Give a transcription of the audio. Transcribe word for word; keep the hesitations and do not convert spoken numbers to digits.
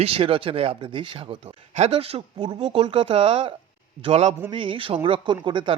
বিশ্বের রচনায় আপনাদের স্বাগত। হ্যাঁ দর্শক, পূর্ব কলকাতা জলাভূমি সংরক্ষণ করে তার।